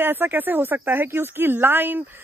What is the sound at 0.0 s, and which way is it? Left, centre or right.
Speech, right.